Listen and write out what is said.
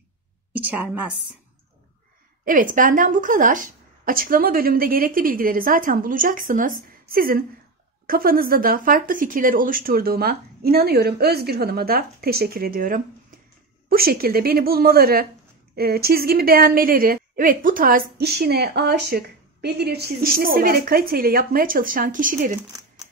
içermez. Evet, benden bu kadar. Açıklama bölümünde gerekli bilgileri zaten bulacaksınız. Sizin kafanızda da farklı fikirler oluşturduğuma inanıyorum. Özgür Hanım'a da teşekkür ediyorum. Bu şekilde beni bulmaları, çizgimi beğenmeleri, evet bu tarz işine aşık, belli bir çizgisi işini severek kaliteyle yapmaya çalışan kişilerin